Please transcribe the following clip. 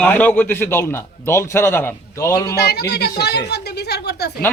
আমরাও কইতেছি দল না, দল ছাড়া দাঁড়ান। দল মত নির্বিশেষে। দলের মধ্যে বিচার করতেছে। না।